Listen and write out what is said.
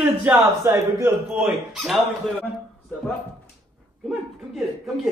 Good job, Cypher. Good boy. Now we play. Step up. Come on, come get it. Come get it.